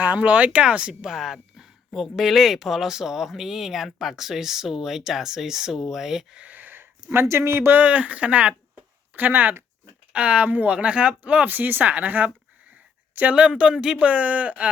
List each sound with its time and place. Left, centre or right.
0.0 s speech: right
1.0 s speech: centre
6.5 s a sound: right
6.7 s speech: right
7.8 s speech: right
9.1 s speech: right
10.1 s speech: right
11.4 s speech: right
13.3 s speech: right
14.0 s speech: right